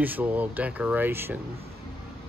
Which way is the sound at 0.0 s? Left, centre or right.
Centre.